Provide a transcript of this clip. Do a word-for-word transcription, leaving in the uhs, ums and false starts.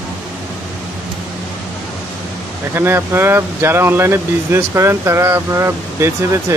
এখানে আপনারা যারা অনলাইনে বিজনেস করেন তারা আপনারা বেছে বেছে।